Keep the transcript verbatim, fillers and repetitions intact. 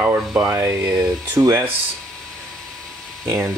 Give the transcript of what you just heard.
Powered by uh, two S and